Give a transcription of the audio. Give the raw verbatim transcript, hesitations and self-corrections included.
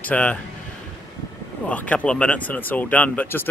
Uh, well, a couple of minutes and it's all done, but just